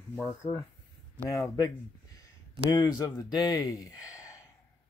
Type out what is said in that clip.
Marker. Now, the big news of the day.